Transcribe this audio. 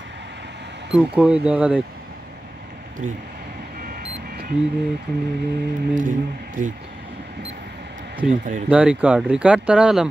2 کو دغه دی. 3 3 دی، کوم دی؟ مینیو 3 3. دا ریکارډ ته راغلم.